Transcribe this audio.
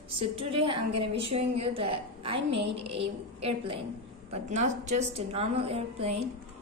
So today I'm gonna be showing you that I made a airplane, but not just a normal airplane.